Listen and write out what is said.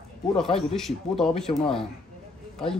Pub rau qaib kuv twb sim pub tau ob peb xyoo no, qaib.